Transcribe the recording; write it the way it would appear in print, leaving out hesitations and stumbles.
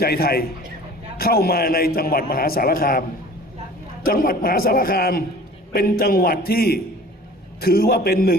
ใจไทย เข้ามาในจังหวัดมหาสารคาม จังหวัดมหาสารคามเป็นจังหวัดที่ ถือว่าเป็นหนึ่ง